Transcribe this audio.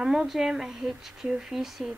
Emerald Jam at HQ if you see